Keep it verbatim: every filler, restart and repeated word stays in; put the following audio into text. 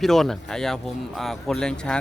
พี่โดนอ่ะ ฉายาผมอ่าคนเลี้ยงช้าง.